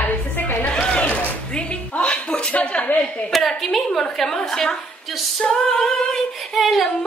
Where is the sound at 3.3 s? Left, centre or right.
Centre.